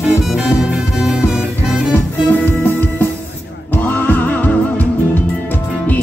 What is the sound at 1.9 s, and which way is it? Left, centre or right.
Music, left.